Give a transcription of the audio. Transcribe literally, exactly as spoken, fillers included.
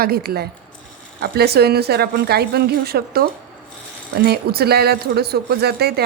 घेतला आहे. आपल्या सोयीनुसार आपण काही पण घेऊ शकतो, पण हे उचलायला थोडं सोपं जातं आहे. त्या.